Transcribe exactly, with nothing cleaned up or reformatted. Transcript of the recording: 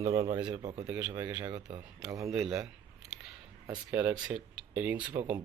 সুন্দরবন ফার্নিচারের পক্ষ থেকে সবাইকে স্বাগত। আলহামদুলিল্লাহ, আজকে আর এক set ring sofa.